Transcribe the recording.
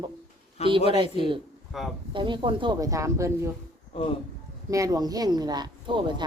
ตีบ่ได้ถือ ครับ แต่มีคนโทรไปถามเพิ่นอยู่ เออ แม่ดวงเฮงนี่ล่ะโทรไปถ